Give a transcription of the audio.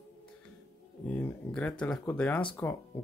In greste lahko dejansko v